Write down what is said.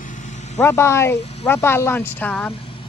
Right by lunchtime.